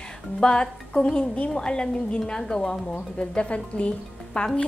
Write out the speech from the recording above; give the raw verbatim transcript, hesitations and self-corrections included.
But kung hindi mo alam yung ginagawa mo, will definitely pangit.